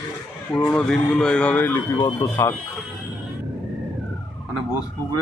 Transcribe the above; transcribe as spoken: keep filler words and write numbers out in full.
পুরোনো দিনগুলো এইভাবেই লিপিবদ্ধ থাক। মানে বোসপুকুরে।